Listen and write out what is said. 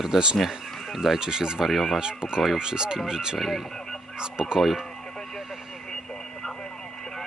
Serdecznie i dajcie się zwariować. Pokoju wszystkim życzę i spokoju.